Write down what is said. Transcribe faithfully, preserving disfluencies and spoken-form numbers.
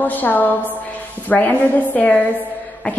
Shelves. It's right under the stairs. I can